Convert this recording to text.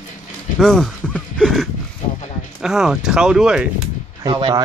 เออ ต่อพลัง อ้าวเข้าด้วย ให้ตาย